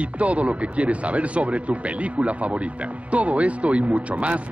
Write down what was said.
Y todo lo que quieres saber sobre tu película favorita. Todo esto y mucho más.